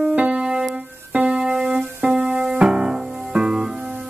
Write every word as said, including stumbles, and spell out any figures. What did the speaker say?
(no speech)